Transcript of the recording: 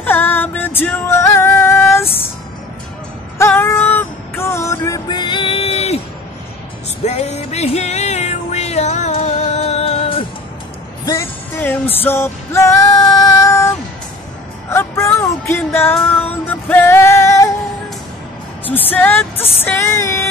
Happened to us? How wrong could we be? 'Cause baby, here we are, victims of love, are broken down the path. So sad to say.